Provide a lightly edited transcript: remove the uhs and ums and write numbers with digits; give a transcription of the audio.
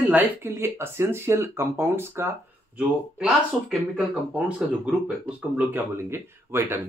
Life के लिए essential compounds का जो class of chemical compounds का जो ग्रुप है उसको हम लोग क्या बोलेंगे, विटामिन।